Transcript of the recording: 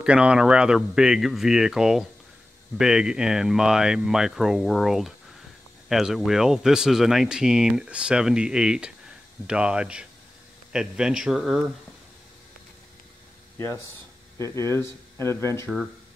Working on a rather big vehicle, big in my micro world as it will. This is a 1978 Dodge Adventurer. Yes, it is an adventure.